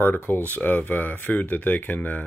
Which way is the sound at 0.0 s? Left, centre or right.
Left.